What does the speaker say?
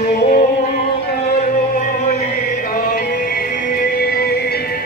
Kaluoyi kami.